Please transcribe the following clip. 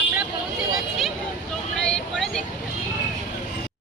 আমরা পৌঁছে গেছি, তোমরা এরপরে দেখতে থাকো।